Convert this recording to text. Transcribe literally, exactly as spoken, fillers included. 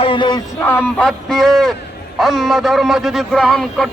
তাইলে ইসলাম বাদ দিয়ে অন্য ধর্ম যদি গ্রহণ করতে।